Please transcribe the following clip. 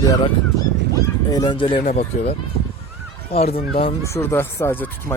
Eğlencelerine bakıyorlar. Ardından şurada sadece tutma.